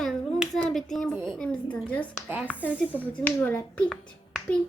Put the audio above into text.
Bugün sizlerle birlikte yeni popitlerimizi tanıyacağız. Evet, ilk popitimiz böyle pit pit.